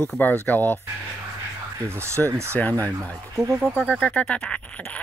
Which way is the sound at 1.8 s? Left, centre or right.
Right.